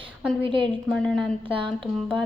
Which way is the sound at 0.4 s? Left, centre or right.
Right.